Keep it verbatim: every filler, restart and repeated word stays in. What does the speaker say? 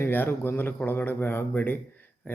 ನೀವು ಯಾರು ಗೊಂದಲಕ್ಕೆ ಒಳಗಡೆ ಆಗಬೇಡಿ.